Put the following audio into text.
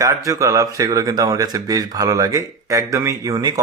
কার্যকলাপ সেগুলো কিন্তু আমার কাছে বেশ ভালো লাগে, একদমই ইউনিক।